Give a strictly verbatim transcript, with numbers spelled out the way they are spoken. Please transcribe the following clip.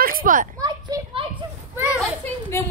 Spot. My team, my team.